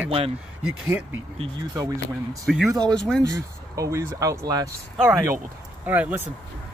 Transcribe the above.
When? You can't beat me. The youth always wins. The youth always wins? Youth always outlasts the old. All right, listen.